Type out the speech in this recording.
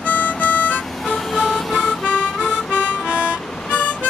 (no speech)